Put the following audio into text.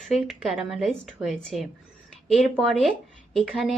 Perfect caramelised হয়েছে। এরপরে এখানে